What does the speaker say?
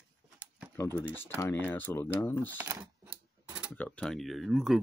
Comes with these tiny ass little guns. Look how tiny they are.